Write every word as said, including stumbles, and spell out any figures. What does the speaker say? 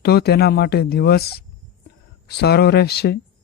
તો તેના માટે દિવસ સારો રહેશે.